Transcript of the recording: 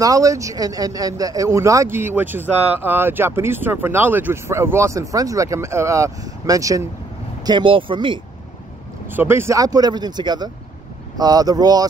Knowledge and unagi, which is a Japanese term for knowledge, which Ross and friends mentioned, came all from me. So basically, I put everything together. The raw.